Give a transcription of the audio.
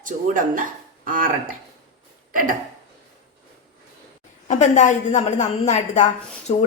ചൂടൊന്ന് ആറട്ടെ കേട്ടോ. അപ്പം എന്താ, ഇത് നമ്മൾ നന്നായിട്ട് ഇതാ ചൂട്.